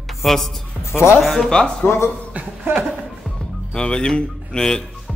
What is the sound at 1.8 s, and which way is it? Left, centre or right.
Speech, left.